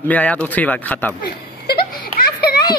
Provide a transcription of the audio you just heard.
मैं आया तो उसी वक्त खत्म।